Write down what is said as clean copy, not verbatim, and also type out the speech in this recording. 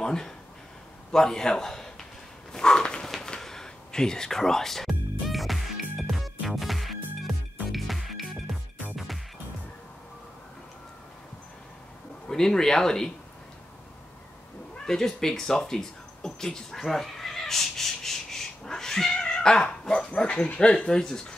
One. Bloody hell. Jesus Christ. When in reality, they're just big softies. Oh, Jesus Christ. Shh, shh, shh, shh. Ah, fucking Jesus.